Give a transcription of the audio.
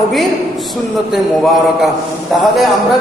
নবীর সুন্নতে মোবারকা। তাহলে আমরা।